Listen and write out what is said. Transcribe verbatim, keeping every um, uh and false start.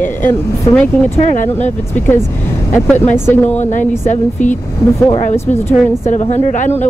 And for making a turn. I don't know if it's because I put my signal on ninety-seven feet before I was supposed to turn instead of a hundred. I don't know.